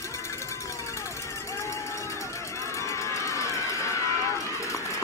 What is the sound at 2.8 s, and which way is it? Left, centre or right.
Run, left.